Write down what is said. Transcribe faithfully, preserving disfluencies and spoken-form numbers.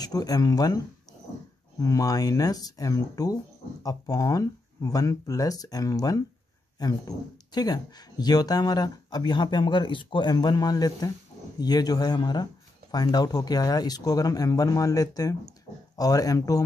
To M one minus M two upon one plus M one M two, ठीक है, ये होता है हमारा। अब यहाँ पे हम अगर इसको एम वन मान लेते हैं, ये जो है हमारा फाइंड आउट होके आया, इसको अगर हम एम वन मान लेते हैं और एम टू।